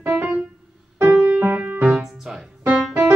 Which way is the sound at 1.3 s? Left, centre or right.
Right.